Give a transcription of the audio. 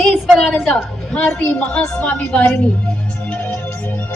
ఈశ్వరానంద భారతి మహాస్వామి వారిని.